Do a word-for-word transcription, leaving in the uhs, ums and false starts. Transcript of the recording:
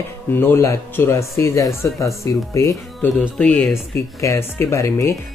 नौ लाख चौरासी हजार सतासी रुपये। तो दोस्तों ये है इसकी कैश के बारे में।